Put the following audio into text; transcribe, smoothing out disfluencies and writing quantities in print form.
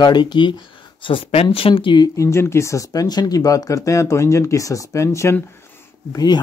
गाड़ी की सस्पेंशन की, इंजन की सस्पेंशन की बात करते हैं तो इंजन की सस्पेंशन भी।